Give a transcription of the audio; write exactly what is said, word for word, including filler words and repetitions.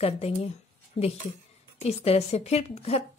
कर देंगे। देखिए इस तरह से फिर घर।